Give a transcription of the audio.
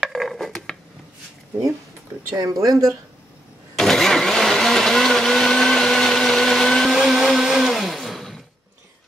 И включаем блендер.